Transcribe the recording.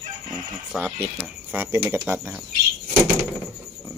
ฝาปิดนะฝาปิดนี่ก็ตัดนะครับ